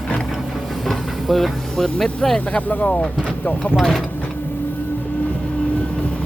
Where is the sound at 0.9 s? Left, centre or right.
Centre.